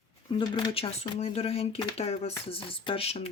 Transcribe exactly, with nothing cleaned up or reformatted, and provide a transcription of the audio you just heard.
Доброго часу, мої дорогенькі, вітаю вас з, з першим.